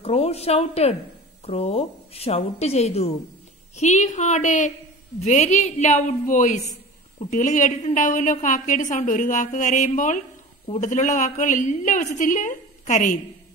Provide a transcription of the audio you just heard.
Crow shouted. Crow shout ചെയ്തു. He had a very loud voice. കുട്ടികൾ കേട്ടിട്ടുണ്ടാവുമല്ലോ കാക്കയുടെ sound. ഒരു കാക്ക കരയുമ്പോൾ കൂട്ടത്തിലുള്ള കാക്കകൾ എല്ലാ ഉച്ചത്തിൽ കരയും.